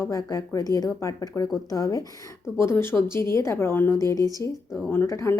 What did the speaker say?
এক এক করে দিয়ে দেবো, পাট পাট করে করতে হবে। তো প্রথমে সবজি দিয়ে তারপর অন্ন দিয়ে দিয়েছি। তো অন্নটা ঠান্ডা।